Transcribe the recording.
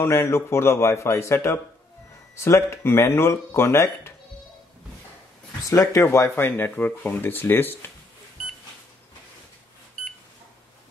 And look for the Wi-Fi setup. Select manual connect. Select your Wi-Fi network from this list.